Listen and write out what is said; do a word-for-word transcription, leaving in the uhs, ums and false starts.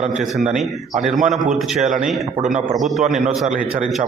చేసిందని, ఆ నిర్మాణం పూర్తి చేయాలని అప్పుడున్న ప్రభుత్వాన్ని ఎన్నోసార్లు హెచ్చరించాం.